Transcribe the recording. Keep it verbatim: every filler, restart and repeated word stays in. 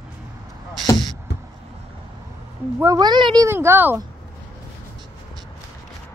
Where, where did it even go?